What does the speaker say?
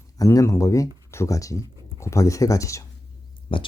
않는 방법이 두 가지, 곱하기 세 가지죠. 맞죠?